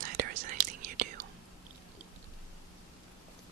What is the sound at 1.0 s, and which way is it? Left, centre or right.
Whispering, right.